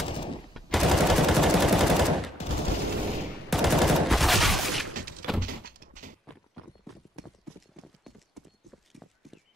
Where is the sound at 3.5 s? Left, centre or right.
Centre.